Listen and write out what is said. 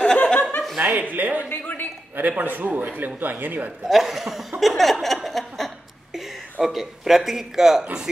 ના, એટલે ખોટી ખોટી. અરે પણ શું, એટલે હું તો અહીંયાની વાત કરું. ઓકે, પ્રતીક.